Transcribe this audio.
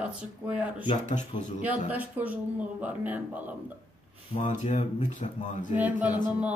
Açıq qoyarıq. Yaddaş pozulub. Yaddaş pozğunluğu var mənim balamda. Müalicəyə, mütləq müalicəyə Mənim balama.